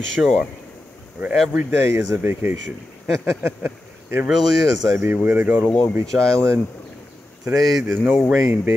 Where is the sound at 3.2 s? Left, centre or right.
Right.